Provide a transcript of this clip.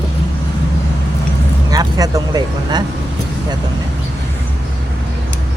งัดแค่ตรงเหล็กมันนะ แค่ตรงเนี้ย